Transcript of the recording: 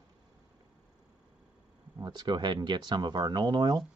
Let's go ahead and get some of our Nuln Oil.